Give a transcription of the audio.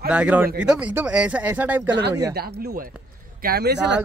Background एकदम एकदम ऐसा ऐसा टाइप कलर हो गया। डार्क ब्लू है कैमरे से।